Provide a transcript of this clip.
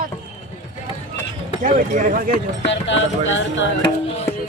क्या बेटी है?